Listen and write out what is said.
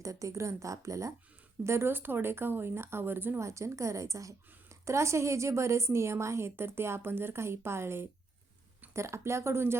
तर ते ग्रंथ आपल्याला दररोज थोडे का होईना आवर्जून वाचन करायचं आहे. तर असे हे जे बरेच नियम आहेत, तर ते आपण जर काही पाळले तर आपल्याकडून ज्या